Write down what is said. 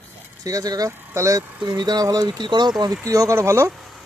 ঠিক আছে কাকা, তাহলে তুমি মিহিদানা ভালো বিক্রি করো, তোমার বিক্রি হোক আরো ভালো।